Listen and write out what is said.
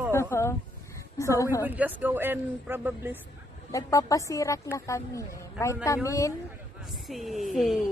So we will just go and probably Nagpapasirak na kami. Ano na yun? Vitamin C. C.